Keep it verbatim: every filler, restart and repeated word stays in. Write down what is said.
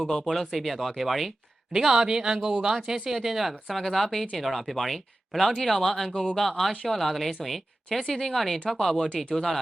ကိုပိုလို့စိတ်ပြတ်သွားခဲ့ပါတယ်။အဓိကအပြင်အန်ကိုကိုကချယ်ဆီအသင်းအတွက်စမကစားပေးကျင်တော့တာဖြစ်ပါတယ်။ဘယ်လောက်ထိတောင်မှအန်ကိုကိုကအားလျှော့လာသလဲဆိုရင်ချယ်ဆီအသင်းကနေထွက်ခွာဖို့အထိစူးစမ်းလာ